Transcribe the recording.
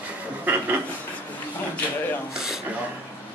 On dirait, hein.